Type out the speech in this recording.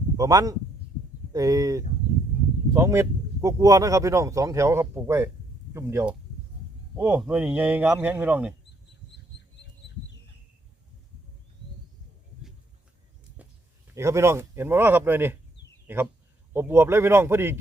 ประมาณ 2 เมตรกว่าๆนะครับพี่น้องสองแถวครับปลูกไว้จุ่มเดียว โอ้หน่วยนี่ใหญ่งามแฮงพี่น้องนี่ นี่ครับพี่น้องเห็นบ่เนาะครับหน่วยนี่ นี่ครับ อวบๆเลยพี่น้องพอดี